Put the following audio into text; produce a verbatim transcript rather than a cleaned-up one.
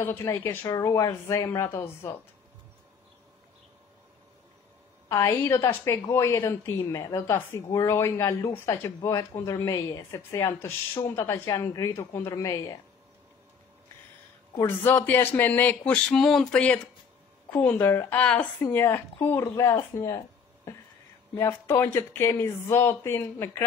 O Zot, që na i ke shëruar zemrat, o Zot. Ai do ta shpjegojë jetën time dhe do ta sigurojë nga lufta që bëhet kundër meje, sepse janë të shumtë ata që janë ngritur kundër meje. Kur Zoti është me ne, kush mund të jetë kundër? Asnjë, kurrë dhe asnjë. Mjafton që të kemi Zotin në krah.